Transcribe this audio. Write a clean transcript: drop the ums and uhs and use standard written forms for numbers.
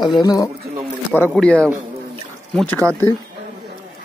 அதுலேருந்து வரக்கூடிய மூச்சு காற்று.